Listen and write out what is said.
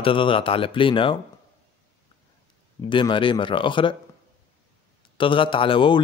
تضغط على play now، démarrer مرة أخرى، تضغط على.